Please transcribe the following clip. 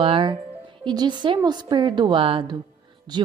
E de sermos perdoados, de